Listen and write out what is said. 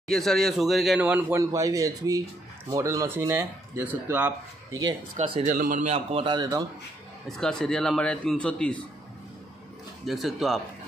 ठीक है सर, ये sugar cane 1.5 HP model machine है, देख सकते हो आप। ठीक है, इसका सीरियल नंबर मैं आपको बता देता हूँ। इसका सीरियल नंबर है 330, देख सकते हो आप।